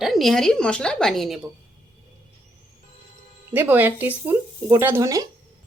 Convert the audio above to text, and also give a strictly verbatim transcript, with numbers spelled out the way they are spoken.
নিহারির মশলা বানিয়ে নেব। দেব এক স্পুন গোটা ধনে।